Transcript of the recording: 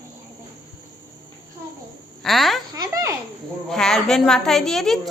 হ্যাঁ, হেয়ারব্যান্ড মাথায় দিয়ে দিচ্ছ।